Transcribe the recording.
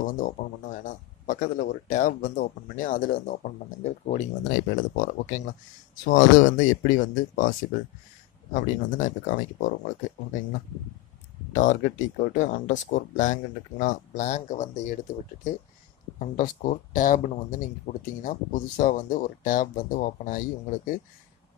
வந்து ஓப்பன் பண்ண வேணாம். பக்கத்தில் ஒரு டேப் வந்து ஓப்பன் பண்ணி அதில் வந்து ஓப்பன் பண்ணுங்க. கோடிங் வந்து நான் இப்போ எழுத போகிறேன், ஓகேங்களா? ஸோ அது வந்து எப்படி வந்து பாசிபிள் அப்படின்னு வந்து நான் இப்போ காமிக்க போகிறேன் உங்களுக்கு, ஓகேங்களா? Target equal to under score பிளாங்க்னு இருக்குங்களா? பிளாங்கை வந்து எடுத்து விட்டுட்டு அண்டர் ஸ்கோர் டேப்னு வந்து நீங்கள் கொடுத்தீங்கன்னா புதுசாக வந்து ஒரு டேப் வந்து ஓப்பன் ஆகி உங்களுக்கு.